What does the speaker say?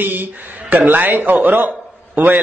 2កន្លែងឧរុវេ